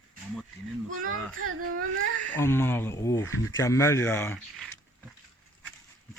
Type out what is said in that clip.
Mamotti'nin mutfağı. Bunun tadımını Aman Allah. Of, mükemmel ya.